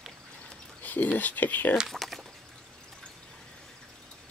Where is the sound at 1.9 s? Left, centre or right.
Centre.